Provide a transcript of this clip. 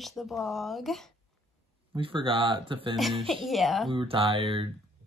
The vlog. We forgot to finish. Yeah. We were tired.